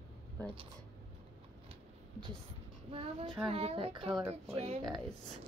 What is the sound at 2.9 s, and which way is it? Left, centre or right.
Speech, right.